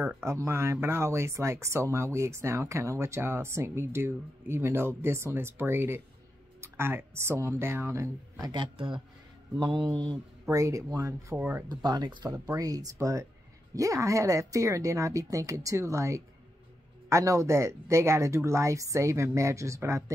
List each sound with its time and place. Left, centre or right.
0.0 s speech: right
8.5 s speech: right
9.6 s speech: right
10.5 s speech: right
11.3 s speech: right
11.7 s speech: right
12.4 s speech: right